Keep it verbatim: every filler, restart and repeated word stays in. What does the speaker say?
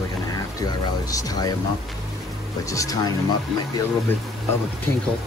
We're gonna have to. I'd rather just tie them up, but just tying them up might be a little bit of a tinkle.